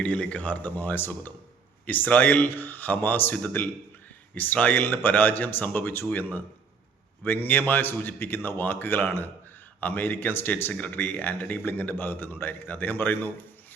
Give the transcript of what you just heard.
മീഡിയയിലേക്ക് ഹാർദമായ സ്വാഗതം. Israel Hamas യുദ്ധത്തിൽ ഇസ്രായേലിന് പരാജയം സംഭവിച്ചു എന്ന് വ്യംഗ്യമായി സൂചിപ്പിക്കുന്ന വാക്കുകളാണ് American state secretary Antony ബ്ലിങ്കന്റെ ഭാഗത്തു നിന്നുണ്ടായിരിക്കുന്നത്. അദ്ദേഹം പറയുന്നു,